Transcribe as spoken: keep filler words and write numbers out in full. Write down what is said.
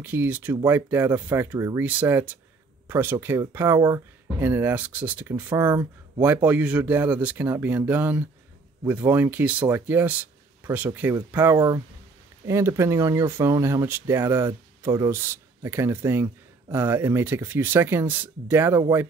Keys to wipe data factory reset. Press OK with power, and it asks us to confirm. Wipe all user data. This cannot be undone. With volume keys, select yes. Press OK with power. And depending on your phone, how much data, photos, that kind of thing, uh, it may take a few seconds. Data wipe.